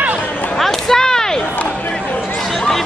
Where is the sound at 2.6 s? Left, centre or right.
Centre.